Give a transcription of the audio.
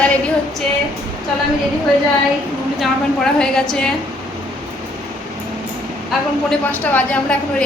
Ready হচ্ছে, চলো আমি রেডি হয়ে যাই। বুবলি জামা প্যান্ট পরা হয়ে গেছে। এখন 4:45 বাজে, আমরা এখনো।